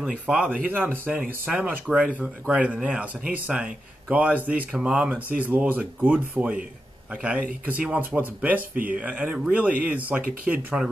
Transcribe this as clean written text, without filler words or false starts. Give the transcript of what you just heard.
Father, his understanding is so much greater than ours. And he's saying, guys, these commandments, these laws are good for you, okay? Because he wants what's best for you. And it really is like a kid trying to